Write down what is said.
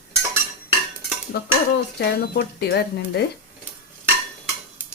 ഇതൊക്കെ റോസ്റ്റായി ഒന്ന് പൊട്ടി വരുന്നുണ്ട്.